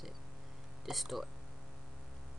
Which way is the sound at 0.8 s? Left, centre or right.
Centre.